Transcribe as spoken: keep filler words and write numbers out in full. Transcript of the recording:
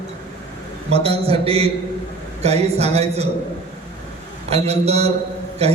मतांसाठी काही सांगायचं आणि नंतर काही.